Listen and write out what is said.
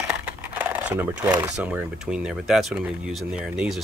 So number 12 is somewhere in between there, but that's what I'm going to use in there. And these are